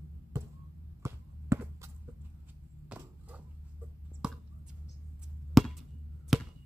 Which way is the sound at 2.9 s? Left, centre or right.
Centre.